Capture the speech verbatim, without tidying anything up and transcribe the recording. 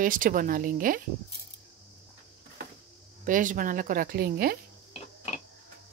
Paste बना लेंगे। Paste बना को रख लेंगे।